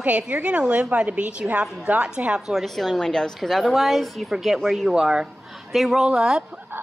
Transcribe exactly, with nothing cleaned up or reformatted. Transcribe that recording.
Okay, if you're gonna live by the beach, you have got to have floor-to-ceiling windows, 'cause otherwise you forget where you are. They roll up.